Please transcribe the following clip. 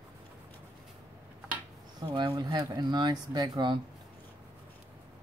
So I will have a nice background.